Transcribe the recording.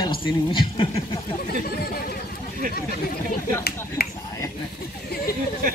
Pasti ini.